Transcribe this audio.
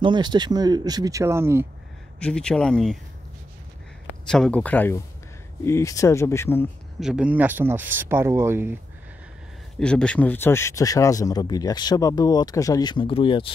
No my jesteśmy żywicielami całego kraju i chcę, żeby miasto nas wsparło i żebyśmy coś razem robili. Jak trzeba było, odkażaliśmy Grójec.